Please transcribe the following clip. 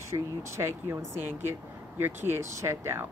Sure you check, you know what I'm saying, get your kids checked out.